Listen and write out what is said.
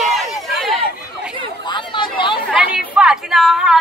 And in fact, in our house.